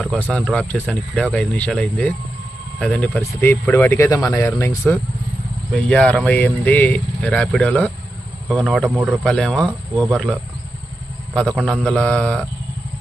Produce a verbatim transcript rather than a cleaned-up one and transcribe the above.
కోసం డ్రాప్ చేశాను. ఇప్పుడే ఒక ఐదు నిమిషాలు అయింది. అదండి పరిస్థితి. ఇప్పటి వాటికైతే మన ఎర్నింగ్స్ వెయ్యి అరవై ఎనిమిది ర్యాపిడోలో, ఒక నూట మూడు రూపాయలు ఏమో ఊబర్లో, పదకొండు వందల.